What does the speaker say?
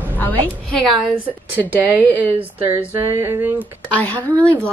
Are we? Hey guys, today is Thursday, I think. I haven't really vlogged.